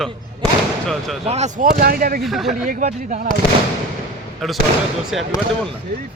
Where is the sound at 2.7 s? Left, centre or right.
Right.